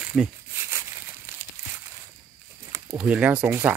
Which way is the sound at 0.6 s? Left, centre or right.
Right.